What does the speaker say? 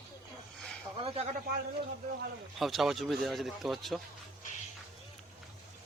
সব চাপাচুপি দেওয়া আছে, দেখতে পাচ্ছ।